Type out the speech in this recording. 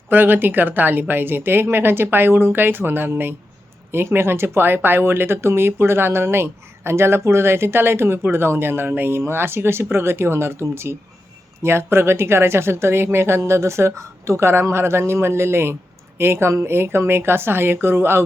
प्रगती करता आली पाहिजे. ते एकमेकांचे पाय ओढून काहीच होणार नाही. एकमेकांचे पाय पाय ओढले तर तुम्ही पुढं जाणार नाही आणि ज्याला पुढं जायचं त्यालाही तुम्ही पुढं जाऊन देणार नाही. मग अशी कशी प्रगती होणार तुमची? यात प्रगती करायची असेल तर एकमेकांना, जसं तुकाराम महाराजांनी म्हणलेलं आहे, एकमेका सहाय्य करू.